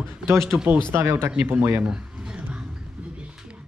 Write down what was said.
Ktoś tu poustawiał tak nie po mojemu.